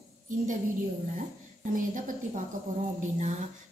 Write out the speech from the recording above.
இந்த வீடியோவில் நம்ம எதை பற்றி பார்க்க போகிறோம் அப்படின்னா,